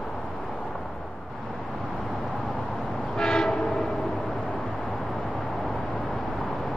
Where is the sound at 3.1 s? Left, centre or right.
Centre.